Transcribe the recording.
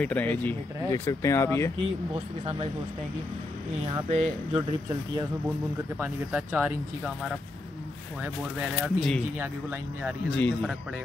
Metre है जी, देख सकते हैं आप ये। कि बहुत से किसान भाई सोचते हैं कि यहाँ पे जो ड्रिप चलती है उसमें बूंद बूंद करके पानी गिरता है। 4 इंची का हमारा वो है बोरवेल है और 3 इंची की आगे को लाइन जा रही है, तो फर्क पड़ेगा।